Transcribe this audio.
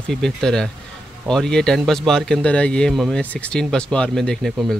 काफ़ी बेहतर है। और ये 10 बस बार के अंदर है, ये हमें 16 बस बार में देखने को मिलता।